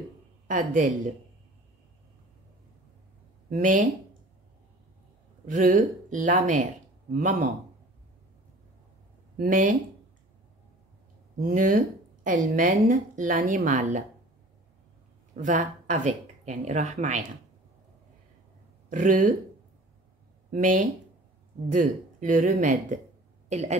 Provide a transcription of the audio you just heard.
Adèle. Mais, re, la mère, maman. Mais, ne, elle mène l'animal. Va avec، يعني راح معاها. Re, mais, de, le remède.